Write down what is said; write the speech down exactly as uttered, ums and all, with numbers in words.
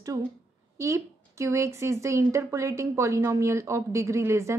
Two. If q x is the interpolating polynomial of degree less than.